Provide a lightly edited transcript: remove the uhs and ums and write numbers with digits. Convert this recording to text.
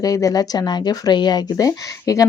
ಇದೆಲ್ಲ ಚೆನ್ನಾಗಿ ಫ್ರೈ ಆಗಿದೆ. ಈಗ.